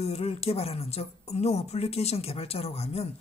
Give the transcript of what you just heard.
개발하는, 즉 응용 어플리케이션 개발자라고 하면.